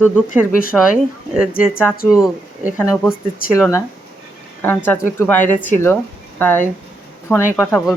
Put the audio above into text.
দুঃখের বিষয় যে চাচু এখানে উপস্থিত ছিল না, কারণ চাচু একটু বাইরে ছিল, তাই ফোনে কথা।